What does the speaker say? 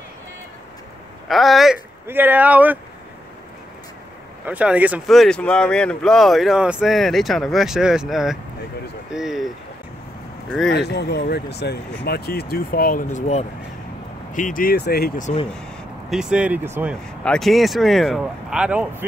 All right, we got an hour. I'm trying to get some footage from our random vlog, you know what I'm saying? They trying to rush us now. Hey, go this way. Yeah. I just want to go on record and say, if Marquise do fall in this water, he did say he can swim. He said he could swim. I can't swim. So I don't feel.